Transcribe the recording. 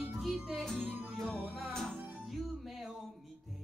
生きているような夢を見て。